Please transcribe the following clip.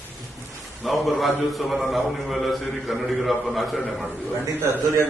November ರಾಜ್ಯೋತ್ಸವನ ನಾವು ನೀವೆಲ್ಲ ಸೇರಿ ಕನ್ನಡಿಗರ ಹಬ್ಬನ ಆಚರಣೆ ಮಾಡ್ತೀವಿ. ಖಂಡಿತ ಅದ್ದೂರಿಯಾಗಿ.